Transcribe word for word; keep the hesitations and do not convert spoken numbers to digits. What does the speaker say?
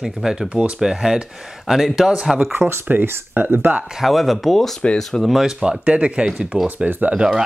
Compared to a boar spear head, and it does have a cross piece at the back. However, boar spears, for the most part, dedicated boar spears that are